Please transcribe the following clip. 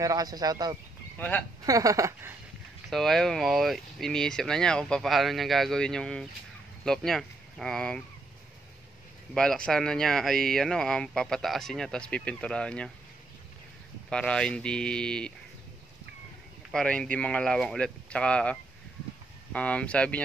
Meron ka sa shoutout. Wala. So ayun, iniisip na niya kung paano niya gagawin yung loft niya. Balak sana niya ay papataasin niya tapos pipinturahan niya para hindi mangalawang ulit. Tsaka sabi niya.